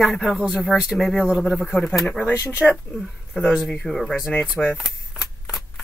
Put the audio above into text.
Nine of Pentacles reversed to maybe a little bit of a codependent relationship, for those of you who it resonates with.